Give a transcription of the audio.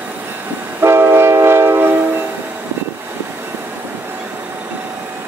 (no speech)